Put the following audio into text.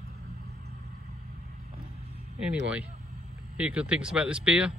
Anyway, hear good things about this beer.